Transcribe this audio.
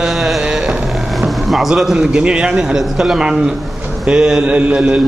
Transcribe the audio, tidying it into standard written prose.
معذرة للجميع، يعني هنتكلم عن.